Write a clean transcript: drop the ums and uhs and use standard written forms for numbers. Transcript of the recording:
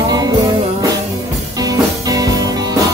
Willing.